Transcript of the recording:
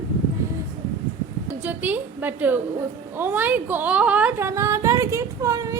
Jyoti, but oh my God, another gift for me.